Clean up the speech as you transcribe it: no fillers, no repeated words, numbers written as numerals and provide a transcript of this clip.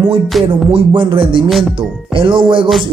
Muy pero muy buen rendimiento en los juegos.